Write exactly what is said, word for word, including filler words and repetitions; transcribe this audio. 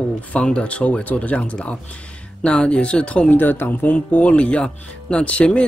方的车尾做的这样子的啊，那也是透明的挡风玻璃啊。那前面。